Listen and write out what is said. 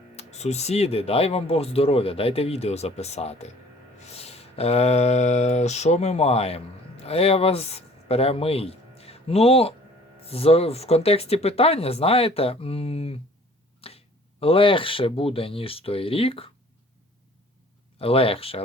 Сусіди, дай вам Бог здоров'я, дайте відео записати. Що ми маємо? Еваз прямий. Ну, в контексті питання, знаєте, легше буде, ніж той рік. Легше.